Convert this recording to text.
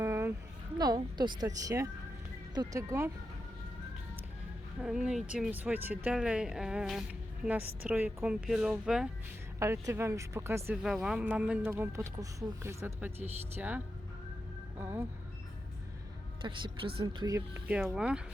no, dostać się do tego. No idziemy, słuchajcie, dalej na stroje kąpielowe, ale te Wam już pokazywałam. Mamy nową podkoszulkę za 20. O, tak się prezentuje biała.